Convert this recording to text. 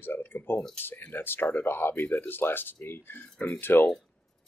Out of the components. And that started a hobby that has lasted me until